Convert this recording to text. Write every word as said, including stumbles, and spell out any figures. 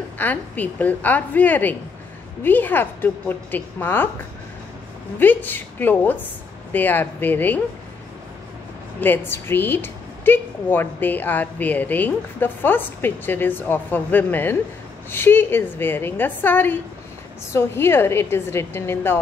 And people are wearing. We have to put tick mark which clothes they are wearing. Let's read. Tick what they are wearing. The first picture is of a woman. She is wearing a sari. So here it is written in the